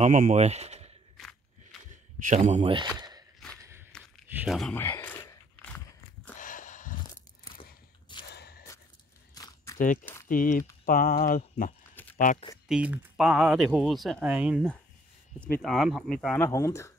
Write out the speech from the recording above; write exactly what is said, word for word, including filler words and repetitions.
Schauen wir mal. Schauen wir mal. Schauen wir mal. Deck die Bad, na, pack die Badehose ein. Jetzt mit, ein, mit einer Hand.